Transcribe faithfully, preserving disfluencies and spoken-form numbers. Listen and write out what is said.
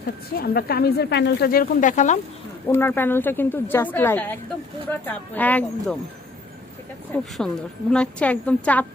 দেখাচ্ছি আমরা কামিজের প্যানেলটা যেরকম দেখালাম, ওনার প্যানেলটা কিন্তু জাস্ট লাইক একদম পুরোটা আপু এরকম। একদম ঠিক আছে। খুব সুন্দর, মনে হচ্ছে একদম চাঁদ।